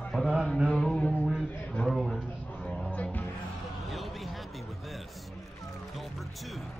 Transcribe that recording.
But I know it's growing strong. He'll be happy with this. Golfer 2.